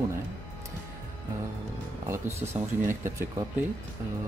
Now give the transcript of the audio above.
Ne. Ale to se samozřejmě nechte překvapit.